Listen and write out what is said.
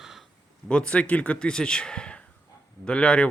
Бо це кілька тисяч долярів.